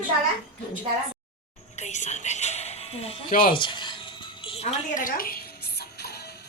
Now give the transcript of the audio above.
দাঁড়া দাঁড়া। চল। আমার দিকে তাকাও।